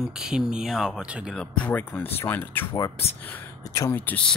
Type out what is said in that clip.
Keep me up. I took a break from destroying the twerps. They told me to.